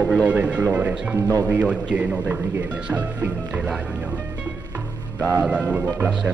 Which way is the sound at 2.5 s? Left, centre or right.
Right.